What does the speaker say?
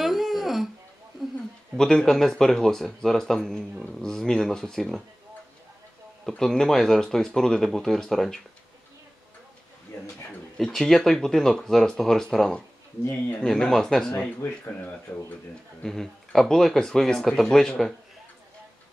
Будинка не збереглося, зараз там змінено суцільно. Тобто немає зараз тої споруди, де був той ресторанчик. Я не чую. І чи є той будинок зараз того ресторану? Ні, Ні, нема, знесено. Навіть близько нема того будинку. Угу. А була якась вивіска, табличка?